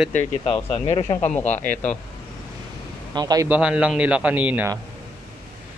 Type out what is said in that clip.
30,000. Meron siyang kamukha, eto. Ang kaibahan lang nila kanina,